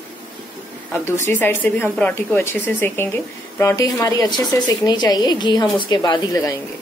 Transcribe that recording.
अब दूसरी साइड से भी हम परौंठी को अच्छे से सेकेंगे। परौंठी हमारी अच्छे से सेकनी चाहिए, घी हम उसके बाद ही लगाएंगे।